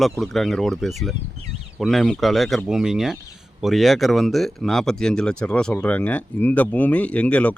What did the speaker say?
கொடுக்குறாங்க ரோடு பேஸில். 1.75 ஏக்கர் பூமிங்க. ஒரு ஏக்கர் வந்து 45 லட்ச ரூபா சொல்கிறாங்க. இந்த பூமி எங்கே?